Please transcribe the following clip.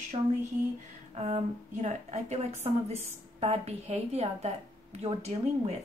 Strongly here. You know, I feel like some of this bad behavior that you're dealing with.